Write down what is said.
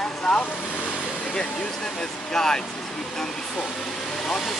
Hands out. Again, use them as guides, as we've done before. Not as